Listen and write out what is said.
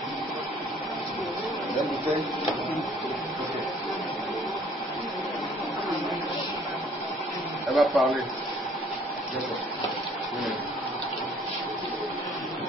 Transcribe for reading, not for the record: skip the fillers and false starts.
Une bouteille. Ok. Elle va parler. D'accord. Venez.